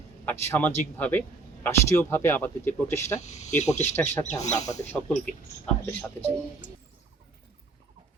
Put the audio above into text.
আর সামাজিকভাবে, রাষ্ট্রীয়ভাবে আমাদের যে প্রচেষ্টা, এই প্রচেষ্টার সাথে আমরা আপনাদের সকলকে আমাদের সাথে চাই।